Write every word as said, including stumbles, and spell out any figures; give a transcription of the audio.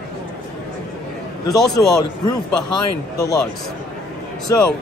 There's also a groove behind the lugs. So